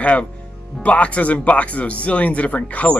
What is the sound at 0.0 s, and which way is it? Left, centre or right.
Speech, left.